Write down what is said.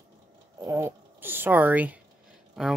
Oh, sorry. I